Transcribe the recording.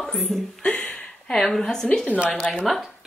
Hey, aber du hast du nicht den neuen reingemacht?